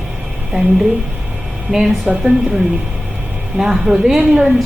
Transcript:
తండ్రి, నేను స్వతంత్రుణ్ణి. నా హృదయంలోంచి.